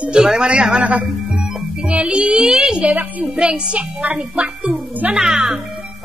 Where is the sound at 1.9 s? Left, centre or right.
Right.